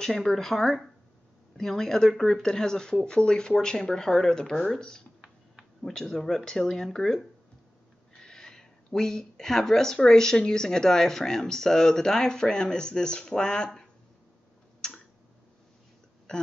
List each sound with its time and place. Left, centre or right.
0.0 s speech: centre
5.2 s a sound: centre
5.9 s speech: centre
14.8 s tick-tock: centre